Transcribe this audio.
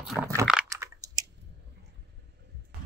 (no speech)